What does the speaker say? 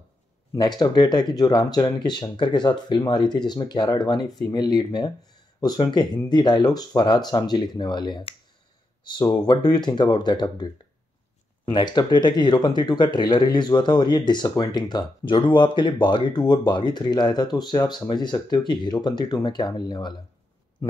Next update है कि जो रामचरण की शंकर के साथ फिल्म आ रही थी जिसमें कियारा आडवाणी फीमेल लीड में है, उस फिल्म के हिंदी डायलॉग्स फरहाद सामजी लिखने वाले हैं। So what do you think about that update? Next update है कि हीरोपंती 2 का ट्रेलर रिलीज हुआ था और ये डिसअपॉइंटिंग था। जोडू आपके लिए बागी 2 और बागी 3 लाया था, तो उससे आप समझ ही सकते हो कि हीरोपंती 2 में क्या मिलने वाला है।